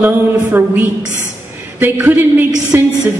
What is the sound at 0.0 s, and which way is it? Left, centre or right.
Speech, right.